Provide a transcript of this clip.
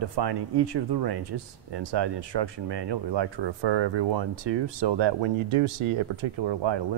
Defining each of the ranges inside the instruction manual we like to refer everyone to so that when you do see a particular light